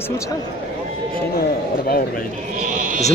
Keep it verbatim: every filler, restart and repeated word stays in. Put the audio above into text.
سويت شحال؟ أربعة وأربعين.